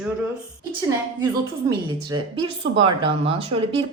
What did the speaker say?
İçine 130 mililitre bir su bardağından şöyle bir